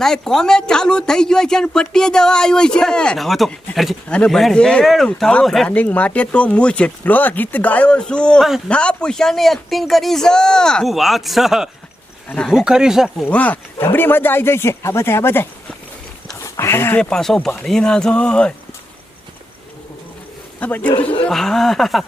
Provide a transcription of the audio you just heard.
ના, કોમે ચાલુ થઈ ગયો છે અને પટ્ટીએ દવા આવ્યો છે. ના હોય તો હેડજે. અને હેડ, હેડ, ઉતાવળો હેડ. પ્લાનિંગ માટે તો હું જેટલો ગીત ગાયો છું, ના પૂછાની એક્ટિંગ કરી છે. હું વાત છે, હું કર્યું છે? વાહ, જબરી મજા આવી જાય છે. આ બધા, આ બધા. જોજે, પાછો ભાળી ના જોય. આ બધે. હા.